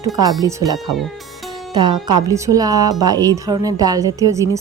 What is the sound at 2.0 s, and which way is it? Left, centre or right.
A woman's voice, centre.